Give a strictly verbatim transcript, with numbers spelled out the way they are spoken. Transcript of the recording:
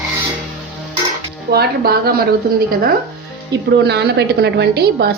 Water బాగా మరుగుతుంది కదా, ఇప్పుడు నానబెట్టుకున్నటువంటి బాస్.